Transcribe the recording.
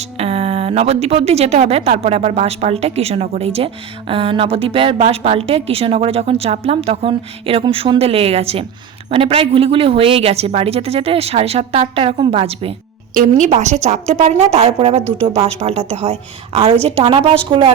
নবদ্বীপ অবধি যেতে হবে, তারপরে আবার বাস পাল্টে কৃষ্ণনগর। এই যে নবদ্বীপের বাস পাল্টে কৃষ্ণনগরে যখন চাপলাম তখন এরকম সন্ধে লেগে গেছে, মানে প্রায় গুলি গুলি হয়েই গেছে। বাড়ি যেতে যেতে 7:30 8টা এরকম বাজবে। এমনি বাসে চাপতে পারি না, তারপরে আবার দুটো বাস পাল্টাতে হয়। আর ওই যে টানা বাসগুলো।